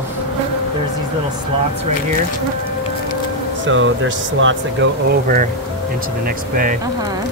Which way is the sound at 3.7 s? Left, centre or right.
Right.